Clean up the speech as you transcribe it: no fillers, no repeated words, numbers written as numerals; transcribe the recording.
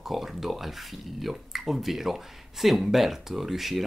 Accordo al figlio, ovvero se Umberto riuscirà